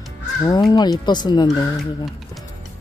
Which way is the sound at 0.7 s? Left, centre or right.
Centre.